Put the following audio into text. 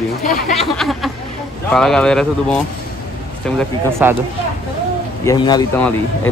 Fala galera, tudo bom? Estamos aqui cansados. E as meninas ali estão ali.